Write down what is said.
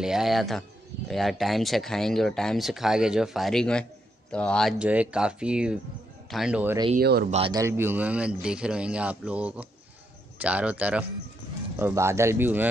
ले आया था। तो यार टाइम से खाएंगे और टाइम से खा के जो फारिग हुए। तो आज जो है काफ़ी ठंड हो रही है और बादल भी हुए हैं, दिख रहे होंगे आप लोगों को चारों तरफ, और बादल भी हुए।